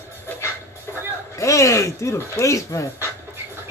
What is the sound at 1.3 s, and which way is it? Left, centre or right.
A man's voice, left.